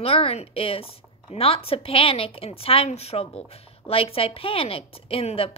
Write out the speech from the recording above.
Learn is not to panic in time trouble, like I panicked in the